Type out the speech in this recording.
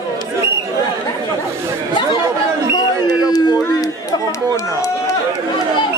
Komona.